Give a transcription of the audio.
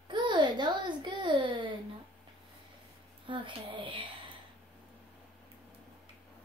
Good, that was good. Okay.